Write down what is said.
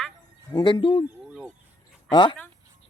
Hanggang doon. Ha?